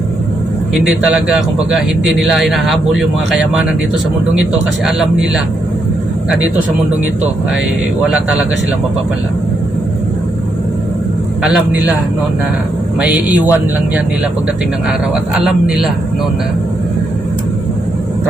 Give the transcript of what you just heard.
Hindi talaga, kumbaga, hindi nila hinahabol yung mga kayamanan dito sa mundong ito kasi alam nila na dito sa mundong ito ay wala talaga silang mapapala. Alam nila, no, na maiiwan lang yan nila pagdating ng araw at alam nila, no, na